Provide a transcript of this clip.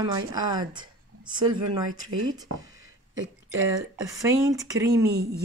I add silver nitrate, a faint creamy.